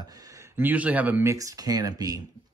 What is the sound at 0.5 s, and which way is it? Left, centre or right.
Speech, centre.